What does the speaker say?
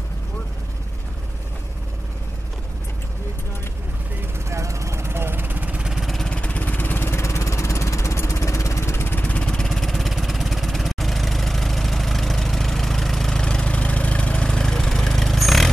Working.